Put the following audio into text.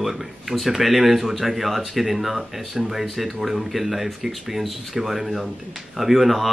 में। उससे पहले मैंने सोचा कि आज के दिन ना एहसन भाई से थोड़े उनके लाइफ के एक्सपीरियंस के बारे में जानते हैं। अभी वो नहा।